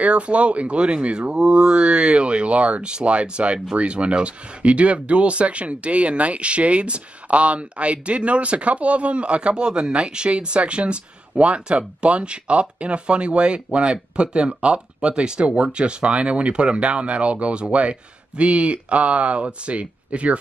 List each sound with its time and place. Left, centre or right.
0.0 s speech: right